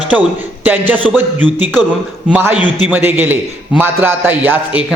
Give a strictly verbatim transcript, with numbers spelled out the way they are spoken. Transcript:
ठेवून त्यांच्यासोबत युती करून महायुतीमध्ये गेले. मात्र आता याच एक.